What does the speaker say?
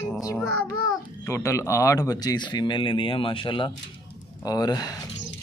Total 8 बच्चे इस female ने दिए हैं माशाल्लाह। और।